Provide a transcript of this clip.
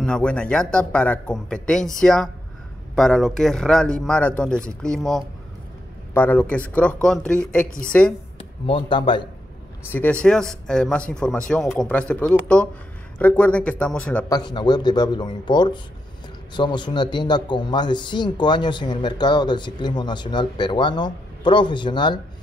Una buena llanta para competencia, para lo que es rally, maratón de ciclismo, para lo que es cross country, XC, mountain bike. Si deseas más información o comprar este producto, recuerden que estamos en la página web de Babylon Imports. Somos una tienda con más de 5 años en el mercado del ciclismo nacional peruano, profesional.